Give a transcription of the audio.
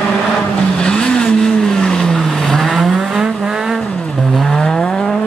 (no speech)